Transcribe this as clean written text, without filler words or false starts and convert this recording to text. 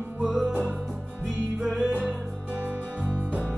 Were leaving.